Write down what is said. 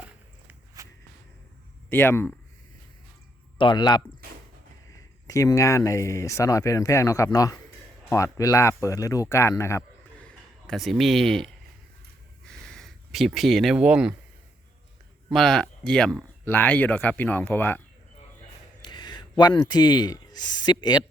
เตรียม ต้อนรับ ทีมงานในสาวน้อยเพชรบ้านแพงเนาะครับเนาะฮอดเวลาเปิดฤดูกาลนะครับ ก็สิมี พี่ๆในวง มาเยี่ยมหลายอยู่ดอกครับพี่น้องเพราะว่า วันที่ 11